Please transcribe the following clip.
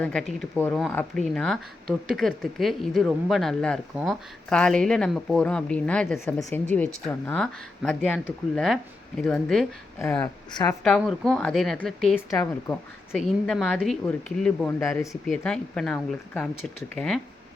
கட்டிக்கிட்டு போகிறோம் அப்படின்னா தொட்டுக்கிறதுக்கு இது ரொம்ப நல்லாயிருக்கும். காலையில் நம்ம போகிறோம் அப்படின்னா இதை நம்ம செஞ்சு வச்சிட்டோன்னா மத்தியானத்துக்குள்ளே இது வந்து சாஃப்டாகவும் இருக்கும், அதே நேரத்தில் டேஸ்ட்டாகவும் இருக்கும். ஸோ இந்த மாதிரி ஒரு கில்லு போண்டா ரெசிபியை தான் இப்போ நான் உங்களுக்கு காமிச்சிட்ருக்கேன்.